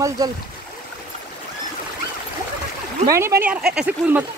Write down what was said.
जल। बहनी बहनी यार ऐसे कूद मत।